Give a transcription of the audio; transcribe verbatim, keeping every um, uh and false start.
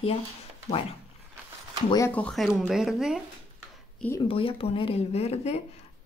Bueno, voy a coger un verde y voy a poner el verde.